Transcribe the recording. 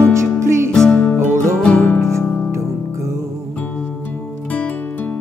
Won't you please, oh Lord, don't go.